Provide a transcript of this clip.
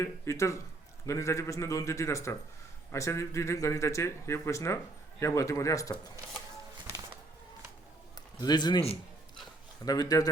इतर गणिताचे प्रश्न 2 ते 3 असतात. अशा रीतीने गणिताचे हे प्रश्न या भरतीमध्ये असतात. रिझनिंग. आता विद्यार्थ्यांना.